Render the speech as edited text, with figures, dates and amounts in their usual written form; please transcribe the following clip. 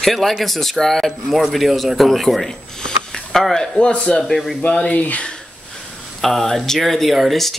Hit like and subscribe. More videos are coming. We're recording. All right, what's up, everybody? Jerrid the artist